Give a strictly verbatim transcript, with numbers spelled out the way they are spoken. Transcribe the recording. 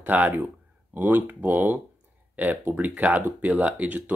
Muito bom, é publicado pela editora.